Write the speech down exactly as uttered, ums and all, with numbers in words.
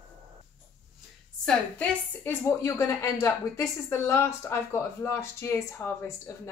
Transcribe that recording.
So this is what you're gonna end up with. This is the last I've got of last year's harvest of